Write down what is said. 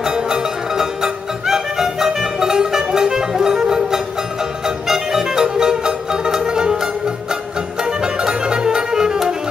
(no speech)